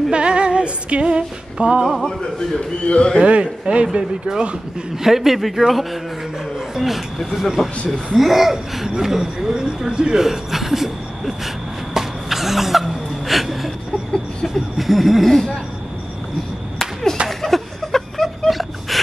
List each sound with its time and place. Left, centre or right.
0.1 s female singing: right
2.3 s a man's voice: left
3.2 s speech: right
5.0 s speech: centre
6.7 s laughter: centre
9.0 s speech: centre
10.2 s a sound: centre
17.3 s a sound: centre